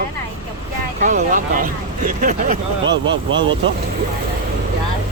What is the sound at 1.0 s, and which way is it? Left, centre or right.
Speech, right.